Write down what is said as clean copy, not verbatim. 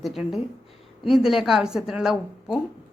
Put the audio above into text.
ഇനി ഇതിലേക്ക് ആവശ്യത്തിനുള്ള ഉപ്പും.